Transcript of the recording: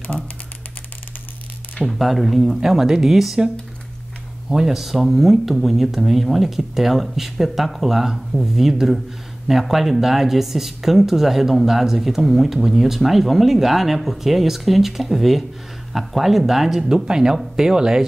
Ó. O barulhinho é uma delícia. Olha só, muito bonita mesmo. Olha que tela espetacular. O vidro, né, a qualidade, esses cantos arredondados aqui estão muito bonitos. Mas vamos ligar, né? Porque é isso que a gente quer ver. A qualidade do painel POLED.